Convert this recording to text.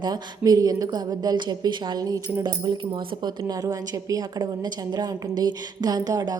మీరు ఎందుకు అబద్ధాలు చెప్పి శాలిని ఇచ్చిన డబ్బులకి మోసపోతున్నారు అని చెప్పి అక్కడ ఉన్న చంద్ర అంటుంది. దాంతో ఆ.